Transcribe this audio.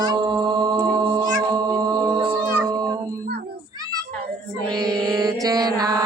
Survey జనా.